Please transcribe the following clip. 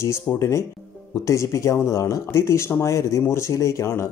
G സ്പോട്ടിനെ ഉത്തേജിപ്പിക്കാവുന്നതാണ്. അതിതീക്ഷ്ണമായ രതിമൂർച്ചയിലേക്കാണ്.